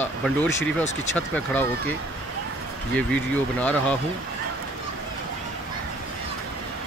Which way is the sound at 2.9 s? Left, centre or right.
Centre.